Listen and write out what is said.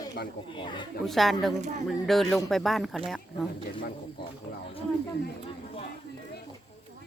บ้านกกอกนะ ปูซานเดินลงไปบ้านเขาแล้วเนาะ เย็นบ้านกกอกของเรานะ